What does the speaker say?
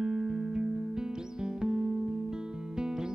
(no speech)